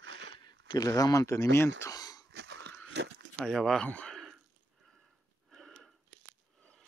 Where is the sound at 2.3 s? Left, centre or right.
Right.